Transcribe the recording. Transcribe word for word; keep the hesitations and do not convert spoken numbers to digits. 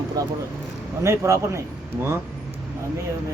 Proper नाही, proper नाही. मग? मी.